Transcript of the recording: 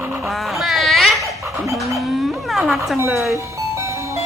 ว่า หมา อื้อหือน่ารักจังเลย